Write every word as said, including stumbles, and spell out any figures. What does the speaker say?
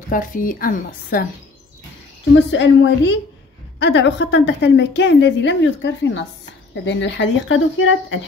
يذكر في النص. ثم السؤال الموالي: أضع خطأ تحت المكان الذي لم يذكر في النص. لدينا الحديقة ذكرت.